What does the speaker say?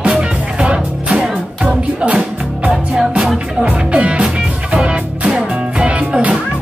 Uptown, funk you up. Uptown, funk you up. Uptown, funk you up.